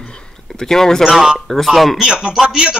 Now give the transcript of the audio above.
Таким образом, Да. Руслан... Нет, ну победа.